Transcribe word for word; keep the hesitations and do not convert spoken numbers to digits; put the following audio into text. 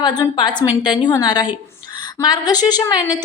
वाजून पाच मिनिटांनी होणार आहे. मार्गशीर्ष महिन्यातील.